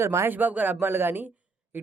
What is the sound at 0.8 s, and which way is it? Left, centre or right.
Speech, right.